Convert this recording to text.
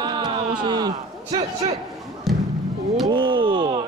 惜しい。おお。